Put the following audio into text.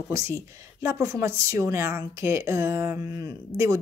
Così. La profumazione anche, devo